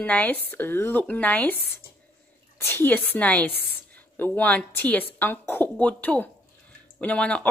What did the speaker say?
Nice, look nice, taste nice. We want taste and cook good too. We don't want to.